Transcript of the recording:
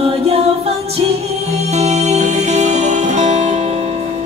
要放弃。